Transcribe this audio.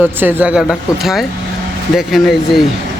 হচ্ছে জায়গাটা কোথায় দেখেন, এই যে।